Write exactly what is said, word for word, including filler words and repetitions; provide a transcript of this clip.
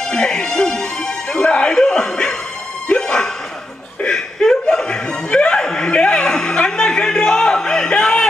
ಲಾಡು ಅಣ್ಣ ಕಂಡ್ರು.